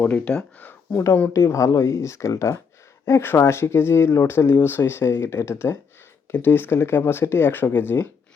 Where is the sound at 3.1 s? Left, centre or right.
Left.